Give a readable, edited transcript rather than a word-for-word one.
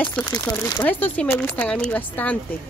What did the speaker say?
Estos sí son ricos, estos sí me gustan a mí bastante.